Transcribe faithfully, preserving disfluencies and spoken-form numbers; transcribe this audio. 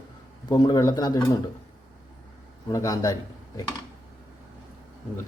ഇപ്പോൾ നമ്മൾ വെള്ളത്തിനകത്ത് ഇടുന്നുണ്ട് നമ്മുടെ കാന്താരി. ദേ.